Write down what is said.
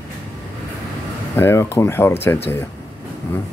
ايوا كون حر حتى نتايا.